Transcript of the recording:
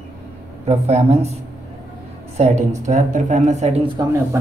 Performance settings. तो app performance settings को हमने ओपन।